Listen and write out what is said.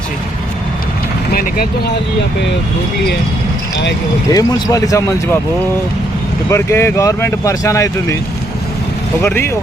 मैं निकल दूंगा, यहाँ पे रोक ली है आए के बोल। ఏ మున్సిపాలిటీకి సంబంధించి బాబు? ఇప్పటికే గవర్నమెంట్ పరిశాన్ అవుతుంది. ఒకటి.